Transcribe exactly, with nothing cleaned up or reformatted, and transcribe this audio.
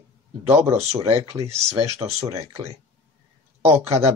Dobro su rekli sve što su rekli. O, kada